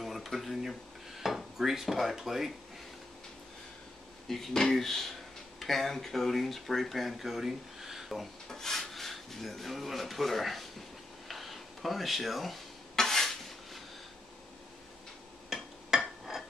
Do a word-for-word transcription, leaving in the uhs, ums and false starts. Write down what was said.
You want to put it in your greased pie plate. You can use pan coating, spray pan coating. Then we want to put our pie shell.